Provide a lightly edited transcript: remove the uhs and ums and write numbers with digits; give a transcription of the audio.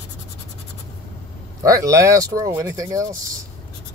All right, last row. Anything else?